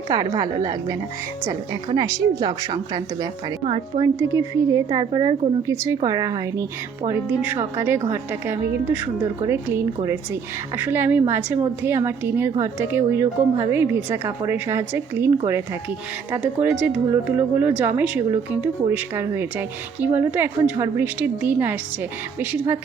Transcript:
কার ভালো লাগবে না। চলো এখন আসি ব্লগ সংক্রান্ত ব্যাপারে। মাঠ পয়েন্ট থেকে ফিরে তারপর আর কোনো কিছুই করা হয়নি। পরের দিন সকালে ঘরটাকে আমি কিন্তু সুন্দর করে ক্লিন করেছি। আসলে আমি মাঝে মধ্যেই আমার টিনের ঘরটাকে ওই রকমভাবেই ভেজা কাপড়ের সাহায্যে ক্লিন করে থাকি, তাতে করে যে ধুলো টুলোগুলো জমে সেগুলো কিন্তু পরিষ্কার হয়ে যায়। কী বলো তো, এখন ঝড় বৃষ্টির দিন আসছে, বেশিরভাগ।